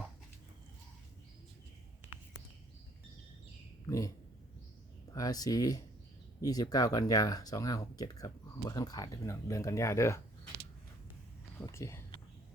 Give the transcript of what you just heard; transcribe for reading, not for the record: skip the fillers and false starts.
นี่ ภาษี 29 กันยา 2567 ครับบ่ทันขาดเด้อพี่น้องเดือนกันยาเด้อ โอเค